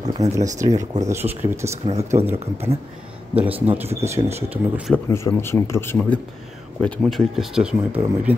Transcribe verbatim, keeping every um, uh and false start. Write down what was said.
Por el canal de la estrella, recuerda suscribirte a este canal activando la campana de las notificaciones. Soy tu amigo el Flaco, nos vemos en un próximo video. Cuídate mucho y que estés muy pero muy bien.